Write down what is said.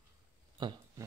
Ah, no.